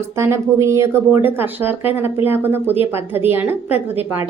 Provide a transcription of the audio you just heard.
സംസ്ഥാന ഭൂവിനിയോഗ ബോർഡ് കർഷകർക്കായി നടപ്പിലാക്കുന്ന പുതിയ പദ്ധതിയാണ് പ്രകൃതിപാഠം.